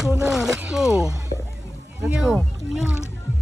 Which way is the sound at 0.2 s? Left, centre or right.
Centre.